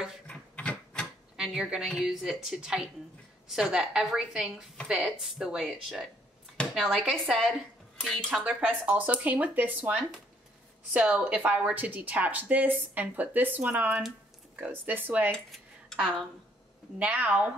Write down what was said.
And you're gonna use it to tighten so that everything fits the way it should. Now, like I said, the Tumblerpress also came with this one. So if I were to detach this and put this one on, it goes this way. Now